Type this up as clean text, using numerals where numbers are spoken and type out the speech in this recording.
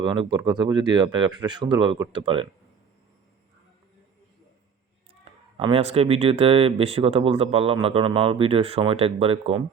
অনেক বরকত হবে যদি আপনি ব্যবসাটা সুন্দরভাবে করতে পারেন। আমি আজকে ভিডিওতে বেশি কথা বলতে পারলাম না, কারণ আমার ভিডিওর সময়টা একবারে কম।